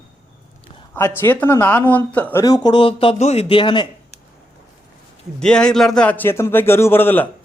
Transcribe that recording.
ಆ ಚೇತನ ನಾನು ಅಂತ ಅರಿವು ಕೊಡುವಂಥದ್ದು ಈ ದೇಹನೇ. ಈ ದೇಹ ಇರಲಾರ್ದೆ ಆ ಚೇತನದ ಬಗ್ಗೆ ಅರಿವು ಬರೋದಿಲ್ಲ.